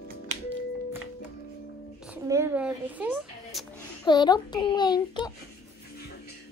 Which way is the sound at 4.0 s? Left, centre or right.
Centre.